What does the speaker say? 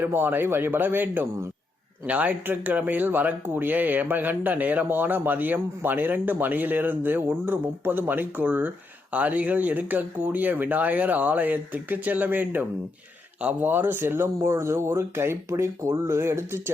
பெருமானை வழிபட வேண்டும். ஞாயிற்றுக்கிழமையில் வரக்கூடிய யமகண்ட நேரமான மதியம் 12 மணியிலிருந்து 1:30 மணிக்குள் அருகில் இருக்கக்கூடிய விநாயகர் ஆலயத்துக்கு செல்ல வேண்டும். அவ்வாறு செல்லும் பொழுது ஒரு கைப்பிடி கொள்ளு எடுத்துச்.